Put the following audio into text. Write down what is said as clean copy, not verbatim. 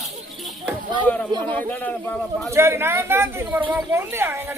சரி, நான் தான் தூக்கி போறேன். பொண்ணு எங்க.